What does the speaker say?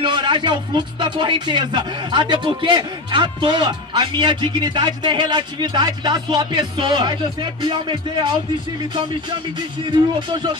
Melhorar já é o fluxo da correnteza. Até porque, à toa, a minha dignidade não é relatividade da sua pessoa. Mas eu sempre aumentei a autoestima, então me chame de Shiryu, eu tô jogando.